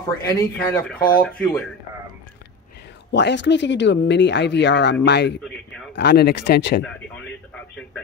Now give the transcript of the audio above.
For any kind of call queuing. Well, ask him if he could do a mini IVR on an extension. The only options that